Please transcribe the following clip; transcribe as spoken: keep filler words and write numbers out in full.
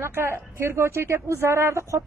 Anaqa tergovchi aytyapti, u zararni.